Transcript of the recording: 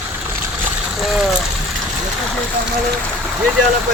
तर एकाच एक आम्हाला हे द्यायला पाहिजे.